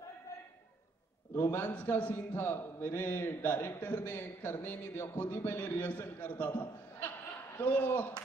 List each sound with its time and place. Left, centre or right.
1.3 s a man's voice: left